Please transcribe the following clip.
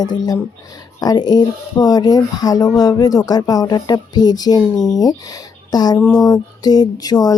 দিলাম। আর এরপরে ভালোভাবে ধোকার পাউডারটা ভেজে নিয়ে তার মধ্যে জল।